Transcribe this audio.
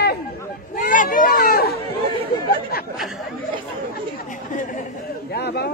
Ya, vamos.